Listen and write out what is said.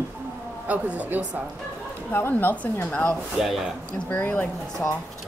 Oh, because it's Ilsa. That one melts in your mouth. Yeah. It's very soft.